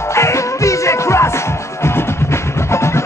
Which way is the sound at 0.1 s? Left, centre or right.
Left.